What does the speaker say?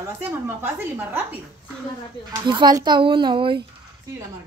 Lo hacemos más fácil y más rápido. Sí, más rápido. Y falta una hoy. Sí, la margarita.